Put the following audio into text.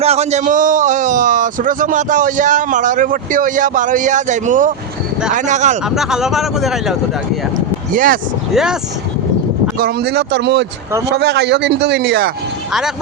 এখন যাইমু ছোট মাথা হইয়া মাড়ারি পট্টি হইয়া বার হইয়া যাইমু আয়নাখাল। আমরা খালো পাড়া দেখাইলাম তো ডাকিয়া। ইয়েস। ইয়েস। গরম দিনত তরমুজ সবে খাইও কিন্তু কিনিয়া। আর এক।